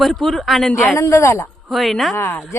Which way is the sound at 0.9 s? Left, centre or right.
Left.